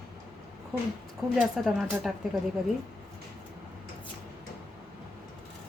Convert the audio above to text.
खूप खूप जास्त टमाटर टाकते कधी कधी.